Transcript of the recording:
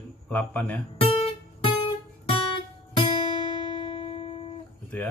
8 ya. Gitu ya.